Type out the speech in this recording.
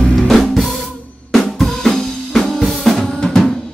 (no speech)